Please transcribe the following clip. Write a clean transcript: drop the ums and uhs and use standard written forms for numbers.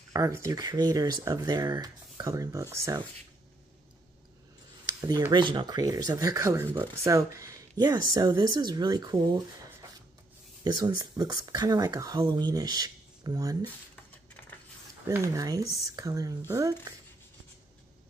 Are the creators of their coloring books. So the original creators of their coloring book. So yeah, so this is really cool. This one looks kind of like a Halloweenish one. Really nice coloring book.